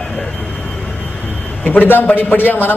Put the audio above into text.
இப்படித்தான் படிப்படியா மனம்.